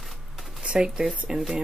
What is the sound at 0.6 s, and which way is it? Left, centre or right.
Speech, right.